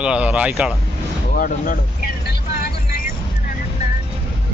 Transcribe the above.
రాయికాడ. వాడు ఉన్నాడు.